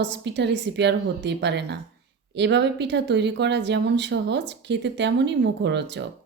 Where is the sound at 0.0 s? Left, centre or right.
Right.